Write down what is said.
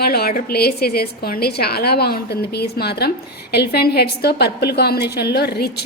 వాళ్ళు order place చేసేసుకోండి, చాలా బాగుంటుంది పీస్ మాత్రం. ఎలిఫెంట్ హెడ్స్తో పర్పుల్ కాంబినేషన్లో రిచ్.